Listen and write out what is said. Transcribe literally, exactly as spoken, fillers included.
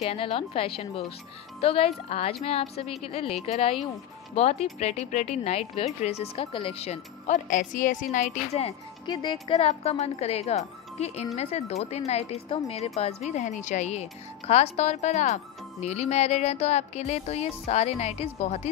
Channel on Fashion Books. तो guys, आज मैं आप सभी के लिए लेकर आई हूँ बहुत ही pretty pretty night wear dresses का कलेक्शन। और ऐसी ऐसी नाइटीज़ हैं कि देखकर आपका मन करेगा कि इनमें से दो तीन नाइटीज़ तो मेरे पास भी रहनी चाहिए। ख़ास तौर पर आप न्यूली मैरिड हैं तो आपके लिए तो ये सारे नाइटीज़ बहुत ही।